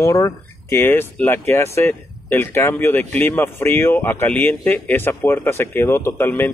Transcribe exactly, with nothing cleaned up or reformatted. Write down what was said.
Motor, que es la que hace el cambio de clima frío a caliente. Esa puerta se quedó totalmente.